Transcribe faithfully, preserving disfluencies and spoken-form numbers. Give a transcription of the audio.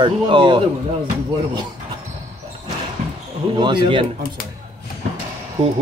Who won the Oh. other one? That was unavoidable. Who won And once the other? again, I'm sorry. Who,